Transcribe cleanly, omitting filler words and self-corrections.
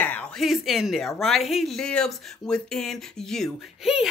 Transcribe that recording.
He's in there, right? He lives within you. He